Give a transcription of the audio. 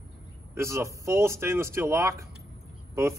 This is a full stainless steel lock, both